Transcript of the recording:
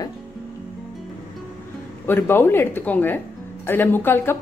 ஒரு பவுல் எடுத்துக்கோங்க. அதில் 3/4 கப்.